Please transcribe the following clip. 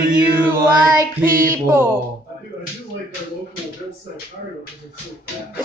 You like people? I do like our local Hillside Tire though, because they're so cool.